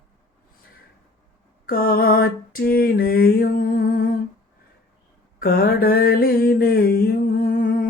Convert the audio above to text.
കാറ്റിനെയും കടലിനെയും.